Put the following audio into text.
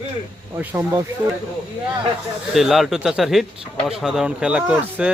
অসম্ভব। সেই লালটু চাচার হিট, অসাধারণ খেলা করছে।